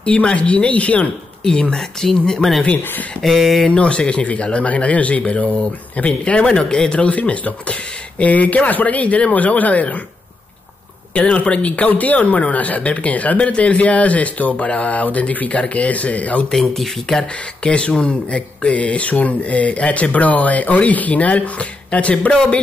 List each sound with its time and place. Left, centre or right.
0.0 s speech: left
1.4 s speech: centre
2.8 s speech: left
3.2 s speech: centre
3.6 s speech: left
11.1 s speech: left
16.5 s speech: centre
17.6 s speech: centre
22.3 s speech: centre